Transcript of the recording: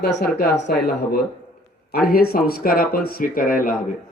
सारखं असायला हवं आणि हे संस्कार आपण स्वीकारायला हवे.